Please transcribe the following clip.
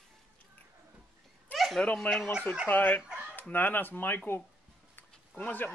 Little man wants to try Nana's Michael. ¿Cómo se llama?